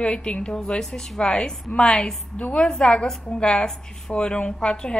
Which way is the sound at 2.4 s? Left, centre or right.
Left.